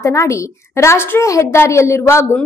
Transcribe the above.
ಮಾತನಾಡಿ, ರಾಷ್ಟ್ರೀಯ ಹೆದ್ದಾರಿಯಲ್ಲಿರುವ